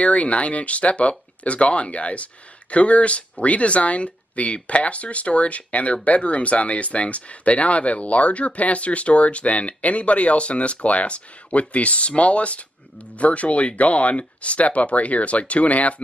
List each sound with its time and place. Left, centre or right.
0.0 s speech: left